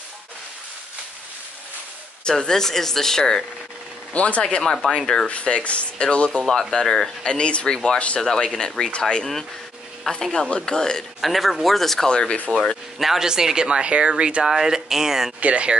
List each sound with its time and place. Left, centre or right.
2.2 s speech: centre
4.1 s speech: left
4.4 s speech: left
5.3 s speech: left
6.4 s speech: centre
6.7 s speech: centre
11.1 s speech: centre
12.1 s speech: left
13.0 s speech: centre
13.3 s speech: centre
14.5 s speech: centre
15.4 s speech: right